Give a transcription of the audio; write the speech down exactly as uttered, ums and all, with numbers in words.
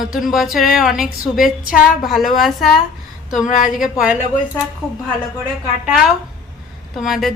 নতুন বছরে অনেক শুভেচ্ছা, ভালোবাসা। তোমরা আজকে পয়লা বৈশাখ খুব ভালো করে কাটাও। তোমাদের।